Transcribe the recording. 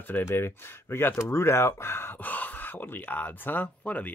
Today, baby. We got the root out. What are the odds, huh? What are the